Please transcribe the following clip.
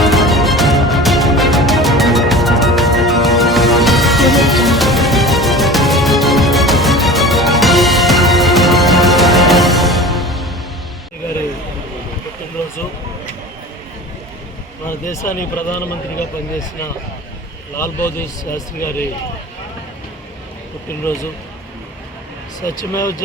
గారి పుట్టినరోజు, మన దేశానికి ప్రధానమంత్రిగా పనిచేసిన లాల్ బహదూర్ శాస్త్రి గారి పుట్టినరోజు, సత్యమేవ.